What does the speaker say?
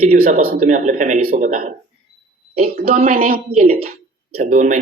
किती दिवसापासून तुम्ही आपल्या फॅमिली सोबत आहात? 1-2 महिने होऊन गेलेत. अच्छा, 2 महिने.